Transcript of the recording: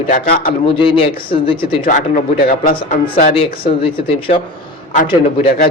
টাকা। Al Muzaini exchange দিচ্ছে 398 টাকা প্লাস, আনসারি এক্সচেঞ্জ দিচ্ছে 398 টাকা।